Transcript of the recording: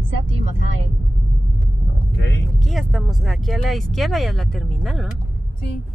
Séptima calle. Ok. Aquí ya estamos, aquí a la izquierda ya es la terminal, ¿no? Sí.